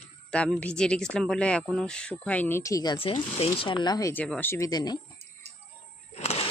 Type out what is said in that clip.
তা আমি ভিজিয়ে রেখেছিলাম বলে এখনও শুকায়নি, ঠিক আছে। তো ইনশাল্লাহ হয়ে যাবে, অসুবিধে নেই।